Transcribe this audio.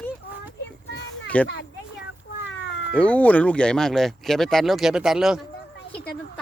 โอ้พี่ป้า เข็ด ตัดได้เยอะกว่า เอ้าน่ะลูกใหญ่มากเลยแกไปตัดแล้วแกไปตัดแล้ว คิดจะ